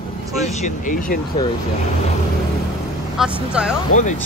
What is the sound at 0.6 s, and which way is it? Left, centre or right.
Speech, left.